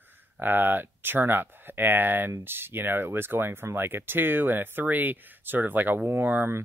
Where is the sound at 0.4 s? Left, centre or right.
Right.